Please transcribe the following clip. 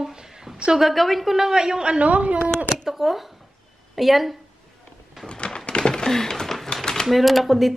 So, gagawin ko na nga yung ano, yung ito ko. Ayan. Meron ako dito.